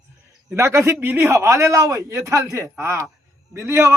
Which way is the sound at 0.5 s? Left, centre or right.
Right.